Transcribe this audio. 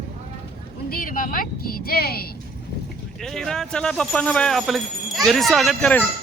उंदीर मामा की जय. ए इरा, चला पप्पांना बाय आपल्या घरी स्वागत करायचं.